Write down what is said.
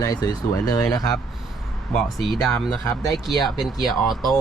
ในสวยๆเลยนะครับ เบาะสีดำนะครับ ได้เกียร์เป็นเกียร์ออโต้